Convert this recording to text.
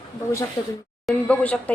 बघू शकता तुम्ही बघू शकता.